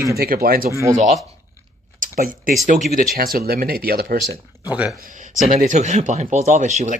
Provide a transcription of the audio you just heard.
You can take your blindfolds off, but they still give you the chance to eliminate the other person. Okay. So then they took their blindfolds off, and she was like,